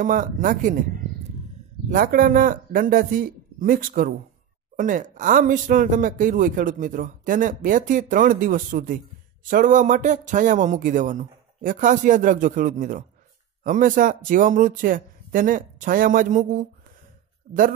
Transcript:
એમાં નાખીને લાકડાના દંડાથી મિક્સ કરવું અને આ મિશ્રણ તમે કર્યું હોય ખેડૂત મિત્રો, તેને 2થી 3 દિવસ સુધી સડવા માટે છાયામાં મૂકી દેવાનું. એ ખાસ યાદ રાખજો ખેડૂત મિત્રો, હંમેશા જીવામૃત છે તેને છાયામાં જ મૂકવું.